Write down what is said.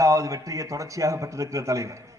வெற்றியை தொடர்ச்சியாக பெற்றிருக்கிற தலைவர்.